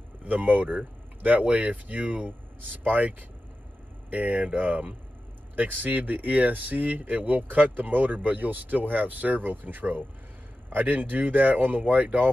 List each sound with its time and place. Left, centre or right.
0.2 s speech: right